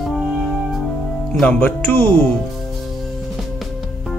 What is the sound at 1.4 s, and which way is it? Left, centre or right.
Speech, left.